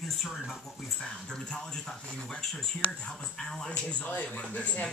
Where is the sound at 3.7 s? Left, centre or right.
Left.